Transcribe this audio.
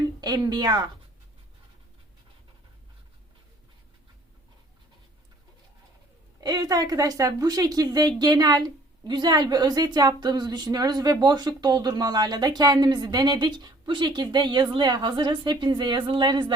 Enbiya. Evet arkadaşlar, bu şekilde genel güzel bir özet yaptığımızı düşünüyoruz ve boşluk doldurmalarla da kendimizi denedik. Bu şekilde yazılıya hazırız. Hepinize yazılarınızda